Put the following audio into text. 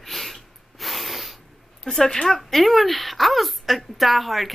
So, anyone, I was a diehard.